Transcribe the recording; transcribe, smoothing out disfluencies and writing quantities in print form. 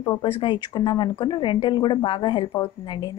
పర్పస్గా ఇచ్చుకుందాం అనుకున్న రెంటల్ కూడా బాగా హెల్ప్ అవుతుందండి.